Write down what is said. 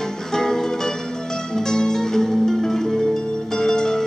(no speech)